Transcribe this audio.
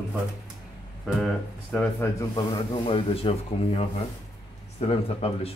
فاشتريت هاي الجنطة من عندهم، أريد اشوفكم إياها. استلمتها قبل.